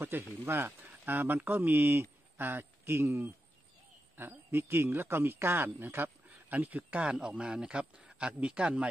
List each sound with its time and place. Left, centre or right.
0.0 s a man's voice: right; by 8.8 s centre